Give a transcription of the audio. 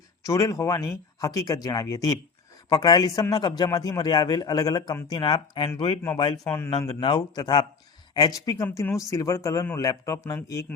ચોરેલ હોવાની હકીકત જણાવી હતી. પકડાયેલ ઇસમના કબજામાંથી મળી આવેલ અલગ અલગ કંપનીના Android mobile phone નંગ 9 તથા એચપી કંપનીનું સિલ્વર કલરનું લેપટોપ નંગ 1.